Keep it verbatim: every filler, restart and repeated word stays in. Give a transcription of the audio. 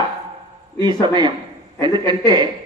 ఈ సమయం. ఎందుకంటే.